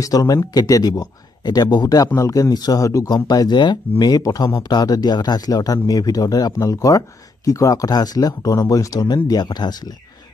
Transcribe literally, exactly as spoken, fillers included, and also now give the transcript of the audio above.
Instalment কেতিয়া দিব? এতিয়া বহুতে আপোনালোকে নিশ্চয় হয়তো গম পায় যে মে' প্ৰথম সপ্তাহতে দিয়া কথা আছিলে, অৰ্থাৎ মে'ৰ ভিতৰতে আপোনালোকৰ কি কৰা কথা আছিলে, সোতৰ নম্বৰ ইনষ্টলমেণ্ট দিয়া কথা আছিলে।